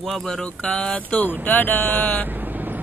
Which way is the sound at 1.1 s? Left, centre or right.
Left.